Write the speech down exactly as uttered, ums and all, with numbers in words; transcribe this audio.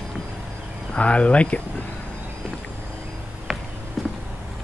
I like it.